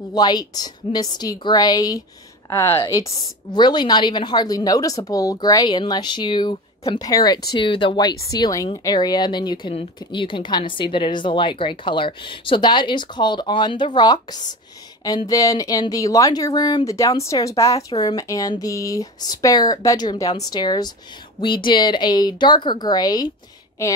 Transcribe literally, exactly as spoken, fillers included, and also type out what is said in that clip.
light misty gray. Uh, it's really not even hardly noticeable gray unless you compare it to the white ceiling area, and then you can you can kind of see that it is a light gray color. So that is called On the Rocks. And then in the laundry room, the downstairs bathroom, and the spare bedroom downstairs, we did a darker gray.